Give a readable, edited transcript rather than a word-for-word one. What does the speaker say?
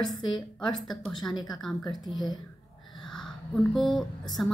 से अर्श तक पहुंचाने का काम करती है। उनको।